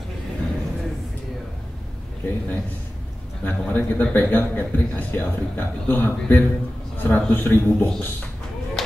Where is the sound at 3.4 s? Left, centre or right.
Left.